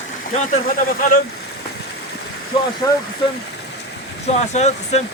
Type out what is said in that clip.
Yan tarafa da bakalım. Şu aşağı kısım, şu aşağı kısım.